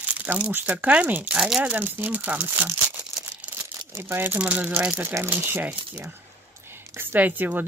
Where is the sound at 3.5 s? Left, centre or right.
Right.